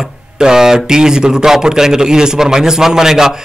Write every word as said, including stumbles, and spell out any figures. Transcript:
T is equal to tau put करेंगे तो e raise to power minus one बनेगा।